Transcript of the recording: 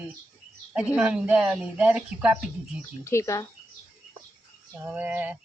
હજી મામી ઓલી ડાયરેક્ટ કાપી દીધી હતી. ઠીક, હા. હવે.